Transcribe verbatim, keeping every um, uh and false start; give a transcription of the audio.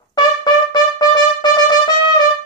(no speech)